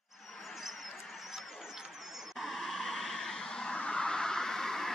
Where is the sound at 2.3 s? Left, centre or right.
Centre.